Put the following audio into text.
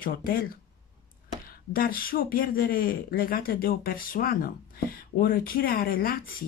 Hotel, dar și o pierdere legată de o persoană, o răcire a relației.